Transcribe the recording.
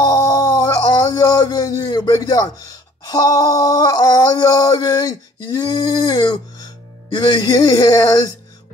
Hard on loving you. Break it down. Hard on loving you. You're the hands.